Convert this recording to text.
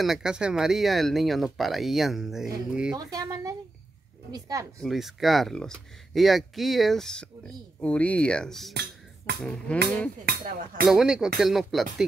En la casa de María el niño no para y anda. ¿Cómo se llama, Nelly? Luis Carlos. Luis Carlos. Y aquí es Urías. Urias. Lo único que él no platica.